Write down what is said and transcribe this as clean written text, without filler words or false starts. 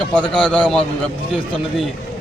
పథకాల ద్వారా మాకు లబ్ధి చేస్తున్నది.